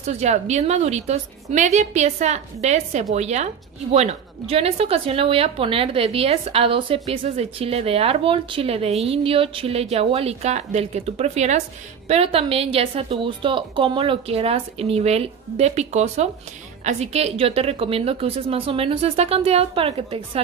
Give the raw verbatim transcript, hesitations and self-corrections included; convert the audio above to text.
Estos ya bien maduritos, media pieza de cebolla. Y bueno, yo en esta ocasión le voy a poner de diez a doce piezas de chile de árbol, chile de indio, chile yahualica, del que tú prefieras, pero también ya es a tu gusto como lo quieras, nivel de picoso. Así que yo te recomiendo que uses más o menos esta cantidad para que te salga.